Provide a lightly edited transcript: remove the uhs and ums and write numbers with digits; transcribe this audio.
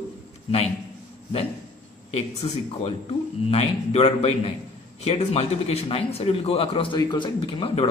9. Then x is equal to 9 divided by 9. Here it is multiplication 9, so it will go across the equal sign, become a divided.